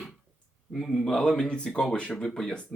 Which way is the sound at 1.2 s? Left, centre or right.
Centre.